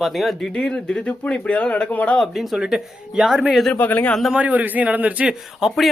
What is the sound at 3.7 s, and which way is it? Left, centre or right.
Speech, left.